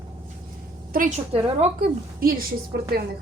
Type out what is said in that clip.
3-4 роки більшість спортивних.